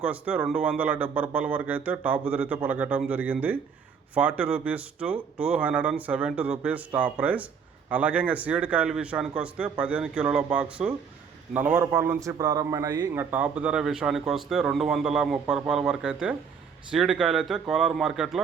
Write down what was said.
వస్తే 270 రూపాయల వరకు అయితే టాప్ ధర అయితే పలకటం జరిగింది. ₹40 to ₹270 top price. అలాగే ఇంకా సీడ్ కాయల విషయానికి వస్తే 15 కిలోల బాక్సు 40 రూపాయల నుంచి ప్రారంభమైనాయి. ఇంకా టాప్ ధర విషయానికి వస్తే 230 రూపాయల వరకు అయితే సీడ్ కాయలు అయితే కోలార్ మార్కెట్లో.